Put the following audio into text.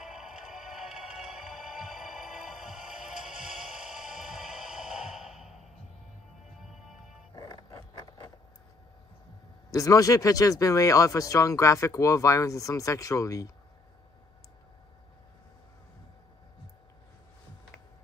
This motion picture has been rated R for strong graphic war violence and some sexuality.